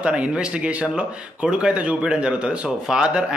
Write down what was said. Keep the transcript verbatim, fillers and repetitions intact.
తన ఇన్వెస్టిగేషన్లో కొడుకు అయితే చూపించడం జరుగుతుంది. So father.